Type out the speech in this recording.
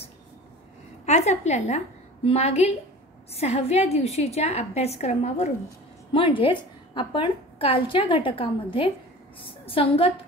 आज आपल्याला मागील सहाव्या दिवशीच्या अभ्यासक्रमावरून, म्हणजेच आपण कालच्या घटकामध्ये संगत.